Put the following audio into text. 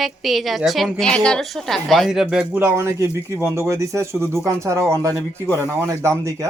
Bag পেয়ে যাচ্ছেন এখন কিন্তু 1100 টাকা। বাহিরে ব্যাগগুলা অনেকে বিক্রি বন্ধ করে দিছে, শুধু দোকান ছাড়াও অনলাইনে বিক্রি করে না, অনেক দাম দিকে।